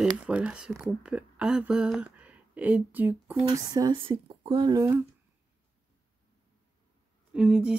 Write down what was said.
Et voilà ce qu'on peut avoir. Et du coup, ça, c'est quoi le... Il nous dit.